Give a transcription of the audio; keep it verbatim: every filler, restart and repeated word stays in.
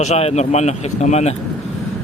Заважає нормально, як на мене.